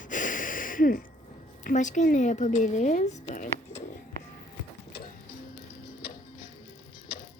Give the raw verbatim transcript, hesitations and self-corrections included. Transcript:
Başka ne yapabiliriz? Böyle.